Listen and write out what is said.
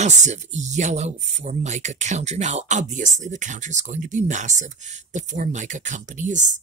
Massive yellow Formica counter. Now, obviously, the counter is going to be massive. The Formica company is